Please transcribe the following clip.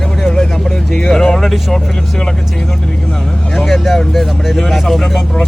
കൂടെയുള്ള നമ്മുടെ ചെയ്യുക. Already short ഫിലിംസുകളൊക്കെ ചെയ്തുകൊണ്ടിരിക്കുന്നതാണ്. ഞങ്ങൾക്ക് എല്ലാം ഉണ്ട് നമ്മുടെ ഈ ഒരു സംരംഭം.